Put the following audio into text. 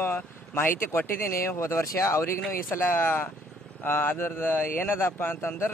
ಮಾಹಿತಿ ಕೊಟ್ಟಿದ್ದೀನಿ ಹೋದ ವರ್ಷ. ಅವ್ರಿಗೂ ಈ ಸಲ ಅದ್ರದ್ದು ಏನದಪ್ಪ ಅಂತಂದ್ರೆ.